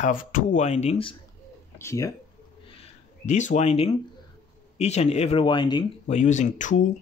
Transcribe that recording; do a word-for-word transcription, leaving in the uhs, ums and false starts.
Have two windings here. This winding, each and every winding, we're using two.